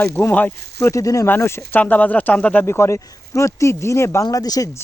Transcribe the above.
গুম হয়, প্রতিদিনই মানুষ চাঁদাবাজরা চাঁদা দাবি করে। প্রতিদিনে বাংলাদেশে।